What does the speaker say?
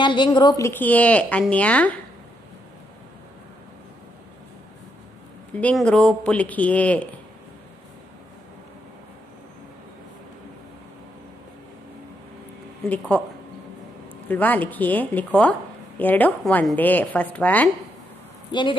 लिंग रूप लिखिए. ಅನ್ಯ ಲಿಂಗ್ ರೂಪ ಲಿಖಿಯೇ. ಲಿಖೋ ಅಲ್ವಾ, ಲಿಖಿಯೇ, ಲಿಖೋ ಎರಡು ಒಂದೇ. ಫಸ್ಟ್ ಒನ್ ಏನಿದೆ?